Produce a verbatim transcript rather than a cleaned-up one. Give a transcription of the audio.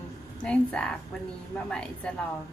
เนื่องจากวันนี้มาใหม่จะลอง